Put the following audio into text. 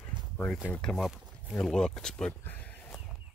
for anything to come up. I looked, but.